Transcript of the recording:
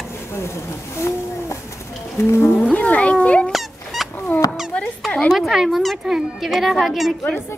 You like it? Oh, what is that? One more time, one more time. Give it a hug and a kiss.